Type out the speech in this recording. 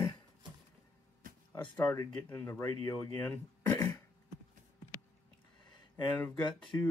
I started getting into radio again. And I've got two